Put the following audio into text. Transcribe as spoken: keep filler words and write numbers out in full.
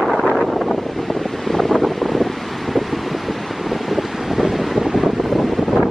(no speech)